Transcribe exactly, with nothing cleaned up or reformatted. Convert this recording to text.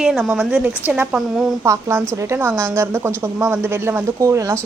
நம்ம வந்து நெக்ஸ்ட் என்ன பண்ணுவோம்னு பார்க்கலான்னு சொல்லிட்டு நாங்கள் அங்கேருந்து கொஞ்சம் கொஞ்சமாக வந்து வெளில வந்து கோவிலெல்லாம்.